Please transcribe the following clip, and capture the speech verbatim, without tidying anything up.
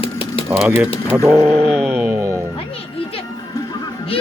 악의 파동. 아니, 이제.